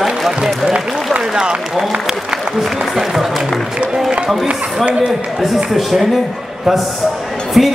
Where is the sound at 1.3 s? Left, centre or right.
Centre.